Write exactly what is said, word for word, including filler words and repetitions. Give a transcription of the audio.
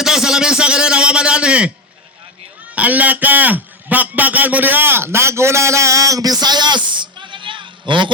Ito sa lamisa kanina waman anhi. Ala ka, bakbakan mo diha. Naguna na ang Visayas. O.